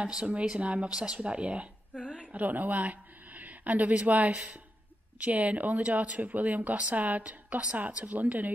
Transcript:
For some reason, I'm obsessed with that year. Right. I don't know why. And of his wife, Jane, only daughter of William Gossart of London, who